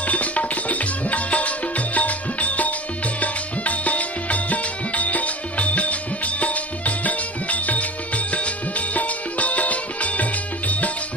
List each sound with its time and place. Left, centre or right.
0.0 s music: left